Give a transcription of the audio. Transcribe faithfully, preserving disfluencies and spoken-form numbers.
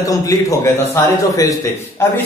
Complete हो गया था, सारे जो फेज थे। अब।